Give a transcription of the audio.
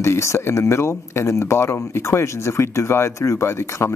the middle and in the bottom equations, if we divide through by the common